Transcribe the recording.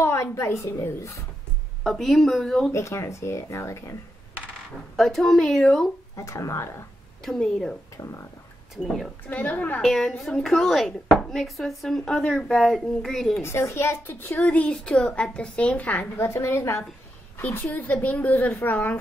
On Bison News. A Bean Boozled. They can't see it. Now they can. A tomato. A tomato. Tomato. Tomato. Tomato. Tomato, tomato. And some Kool-Aid mixed with some other bad ingredients. So he has to chew these two at the same time. He puts them in his mouth. He chews the Bean Boozled for a long